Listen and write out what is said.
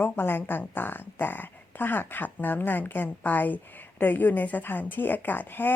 รคแมลงต่างๆ แต่ถ้าหากขัดน้ำนานเกินไป หรืออยู่ในสถานที่อากาศแห้ง